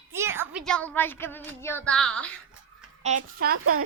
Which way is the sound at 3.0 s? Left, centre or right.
Right.